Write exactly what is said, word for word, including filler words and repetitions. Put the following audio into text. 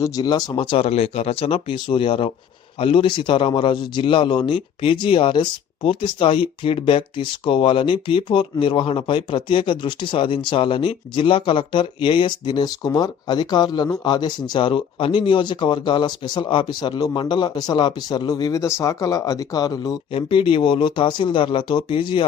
జిల్లా సమాచార లేఖ. రచన పి సూర్యారావు. అల్లూరి సీతారామరాజు జిల్లాలోని పీజీఆర్ఎస్ పూర్తిస్థాయి ఫీడ్బ్యాక్ తీసుకోవాలని, పీ ఫోర్ నిర్వహణపై ప్రత్యేక దృష్టి సారించాలని జిల్లా కలెక్టర్ ఏఎస్ దినేష్ కుమార్ అధికారులను ఆదేశించారు. అన్ని నియోజకవర్గాల స్పెషల్ ఆఫీసర్లు, మండల స్పెషల్ ఆఫీసర్లు, వివిధ శాఖల అధికారులు, ఎంపీడీఓలు, తహసీల్దార్లతో పీజీఆర్.